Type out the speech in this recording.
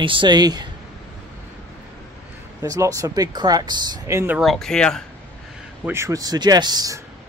You see there's lots of big cracks in the rock here, which would suggest